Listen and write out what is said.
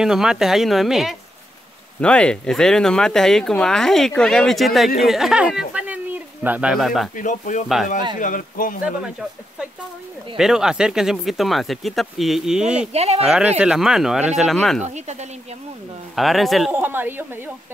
Unos mates ahí, Noemí. No, en serio, unos mates ahí como, ay, con qué bichita aquí. Me pone nerviosa. Va, va, va, va. Va. Pero acérquense un poquito más, cerquita y agárrense las manos, agárrense las manos. Ojitos de limpiamundo. Agárrense. Ojos amarillos me dio.